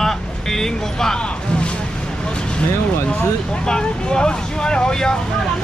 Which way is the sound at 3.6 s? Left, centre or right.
Centre.